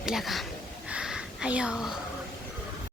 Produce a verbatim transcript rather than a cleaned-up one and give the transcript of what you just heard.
Belakang. Ayo.